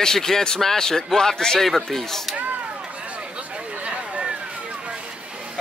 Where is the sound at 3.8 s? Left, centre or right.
Right.